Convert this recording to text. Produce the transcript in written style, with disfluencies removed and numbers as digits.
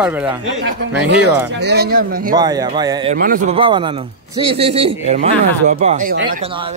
¿Verdad? Mengíbar. Sí, señor, Mengíbar. Vaya, vaya. ¿Hermano de su papá, banano? Sí, sí, sí. Hermano de su papá. Ey, ojalá que no.